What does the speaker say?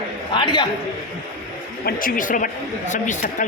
8 घ्या. 25 रुपये, 26, 27.